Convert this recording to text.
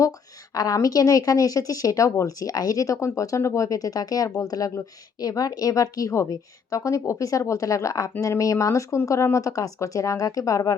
হোক, আর আমি কেন এখানে এসেছি সেটাও বলছি। আহিরি তখন প্রচণ্ড ভয় পেতে থাকে আর বলতে লাগলো, এবার এবার কি হবে? তখনই অফিসার বলতে লাগলো, আপনার মেয়ে মানুষ খুন করার মতো কাজ করছে, রাঙ্গাকে বারবার।